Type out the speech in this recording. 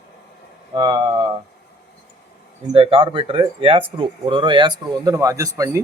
இந்த கார்பரேட்டரு ஏர் ஸ்க்ரூ, ஒரு தடவை ஏர் ஸ்க்ரூ வந்து நம்ம அட்ஜஸ்ட் பண்ணி.